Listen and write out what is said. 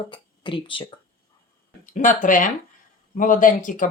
Кріпчик. Натрем молоденькі.